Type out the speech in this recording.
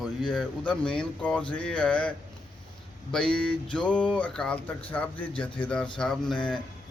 ہوئی ہے، اوہدا مین کاز ایہہ ہے بھئی جو اکال تخت صاحب دے جتھے دار صاحب نے۔